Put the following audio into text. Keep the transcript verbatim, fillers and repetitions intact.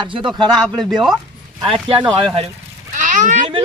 મારશું તો ખરા આપણે બે હો. આ ક્યાંનો આવ્યો હાર્યો? બુઢી.